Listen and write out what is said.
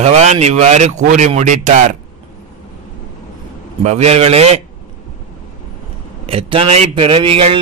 பகவான் இவ்வாறு கூறி முடித்தார். பவ்யர்களே, எத்தனை பிறவிகள்